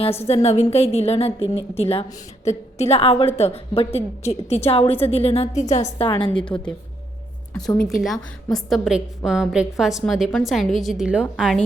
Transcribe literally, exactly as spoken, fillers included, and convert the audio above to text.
असं जर नवीन काही दिलं ना तिने तिला तर तिला आवडतं, बट ते जी तिच्या आवडीचं दिलं ना ती जास्त आनंदित होते. सो मी तिला मस्त ब्रेक ब्रेकफास्टमध्ये पण सँडविच दिलं आणि.